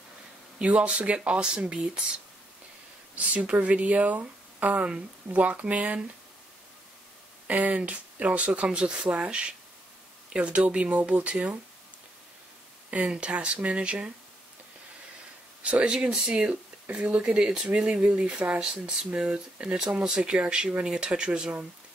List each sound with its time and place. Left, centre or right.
0.6 s speech: right
7.4 s speech: right
12.9 s speech: right
15.6 s speech: right
17.7 s speech: centre
18.0 s speech: right